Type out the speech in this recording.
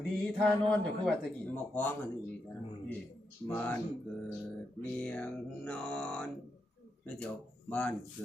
ดีท่านอนเจ้าคือว่าตะกี้ มาคล้องกันอยู่ดีนะ นี่ บ้านเกิดเมียงนอน ไม่เจียวบ้านเกิ